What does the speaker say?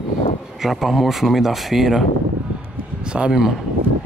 Japa morfo no meio da feira. Sabe, mano?